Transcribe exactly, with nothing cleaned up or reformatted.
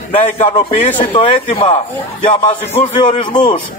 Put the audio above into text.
Να ικανοποιήσει το αίτημα για μαζικούς διορισμούς.